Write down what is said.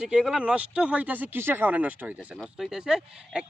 এগুলো নষ্ট হইতেছে কিসের কারণে নষ্ট হইতেছে? নষ্ট হইতেছে।